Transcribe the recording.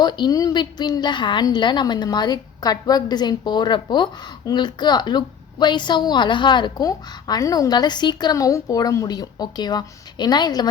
இன் பிட்வீனில் handle நம்ம இந்த மாதிரி cut work design போடுறப்போ உங்களுக்கு லுக் வைஸாகவும் அழகாக இருக்கும். அண்ட் உங்களால் சீக்கிரமாகவும் போட முடியும். ஓகேவா? ஏன்னா இதில்.